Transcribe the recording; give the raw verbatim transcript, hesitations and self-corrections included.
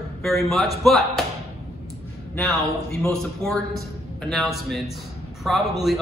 Very much. But now, the most important announcement probably.